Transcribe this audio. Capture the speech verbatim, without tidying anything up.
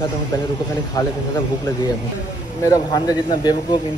तो पहले रुको, पहले खा लेते हैं, भूख लगी है। मेरा भांजा जितना बेवकूफ़।